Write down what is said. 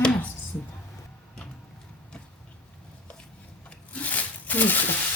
사용할 수 있습니다. 너무 예쁘다.